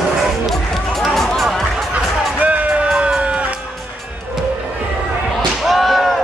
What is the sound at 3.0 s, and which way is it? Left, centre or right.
Run, centre.